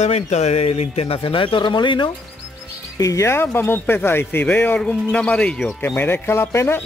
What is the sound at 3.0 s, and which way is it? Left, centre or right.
Speech, left.